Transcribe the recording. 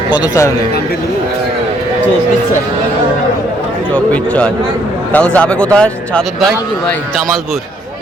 কত চাই উনি? 24 চাই। তাহলে যাবে কোথায় সাদত ভাই? জামালপুর।